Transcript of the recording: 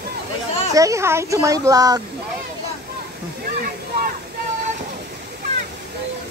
Say hi to my vlog.